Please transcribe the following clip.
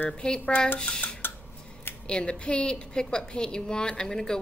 Paintbrush and the paint, pick what paint you want. I'm going to go